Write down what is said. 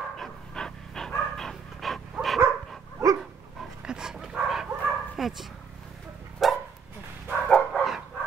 Κάθισε. Έτσι.